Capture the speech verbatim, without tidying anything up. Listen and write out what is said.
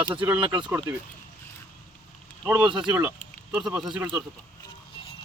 ಸಸಿಗಳನ್ನ ಕಳಿಸ್ಕೊಡ್ತೀವಿ. ನೋಡ್ಬೋದು ಸಸಿಗಳನ್ನ. ತೋರ್ಸಪ್ಪ, ಸಸಿಗಳು ತೋರ್ಸಪ್ಪ.